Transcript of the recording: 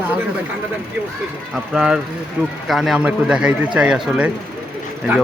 আপনার একটু কানে আমরা একটু দেখাইতে চাই আসলে এই যে।